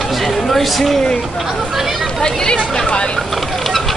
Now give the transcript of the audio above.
Συνεννόηση. Θα γυρίσουμε πάλι.